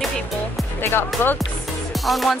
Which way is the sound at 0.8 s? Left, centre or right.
Left.